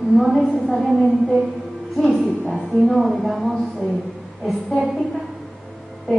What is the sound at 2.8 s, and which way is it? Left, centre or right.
Speech, centre.